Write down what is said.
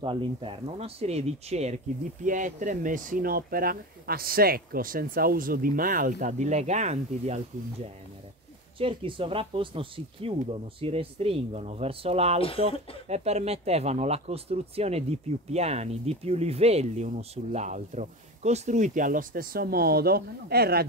All'interno una serie di cerchi di pietre messi in opera a secco, senza uso di malta, di leganti di alcun genere. Cerchi sovrapposti si chiudono, si restringono verso l'alto e permettevano la costruzione di più piani, di più livelli uno sull'altro, costruiti allo stesso modo e